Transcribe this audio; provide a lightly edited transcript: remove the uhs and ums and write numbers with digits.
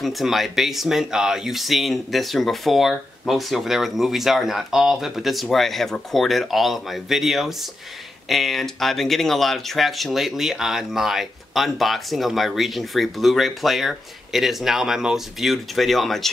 Welcome to my basement. You've seen this room before, mostly over there where the movies are, not all of it, but this is where I have recorded all of my videos. And I've been getting a lot of traction lately on my unboxing of my region-free Blu-ray player. It is now my most viewed video on my channel.